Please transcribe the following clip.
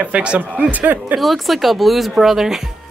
Fix them. It looks like a blues brother.